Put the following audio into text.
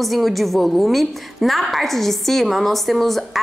De volume. Na parte de cima, nós temos